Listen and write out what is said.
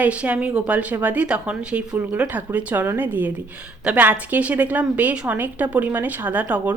এসে আমি গোপাল সেবা দিই তখন সেই ফুলগুলো ঠাকুরের চরণে দিয়ে দিই। তবে আজকে এসে দেখলাম বেশ অনেকটা পরিমাণে সাদা টগর।